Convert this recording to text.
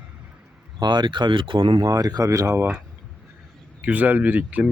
Harika bir konum, harika bir hava. Güzel bir iklim.